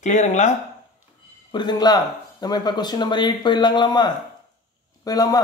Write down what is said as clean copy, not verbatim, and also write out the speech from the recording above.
கிளியருங்களா? புரியுதுங்களா? நம்ம இப்போ கொஸ்டின் நம்பர் 8 போயிடலாங்களாமா? போயிடலாமா?